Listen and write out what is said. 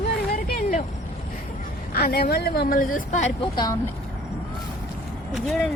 వరకు వెళ్ళాం. ఆ నెమళ్ళు మమ్మల్ని చూసి పారిపోతా ఉన్నాయి. చూడండి.